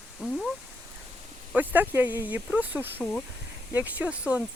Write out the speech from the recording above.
Ну, ось так я її просушу. Якщо сонце.